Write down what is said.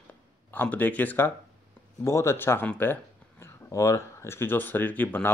Hump देखिए इसका, बहुत अच्छा हम्प है। और इसकी जो शरीर की बनावट।